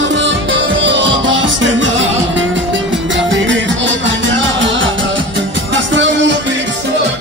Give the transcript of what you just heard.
Να πάρω τα στενά, να θυμηθώ τα νιάτα, να στραβουδήξω.